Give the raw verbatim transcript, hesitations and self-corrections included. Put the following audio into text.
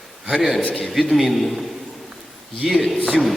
Гарянський відмінно. Є Дзюнь.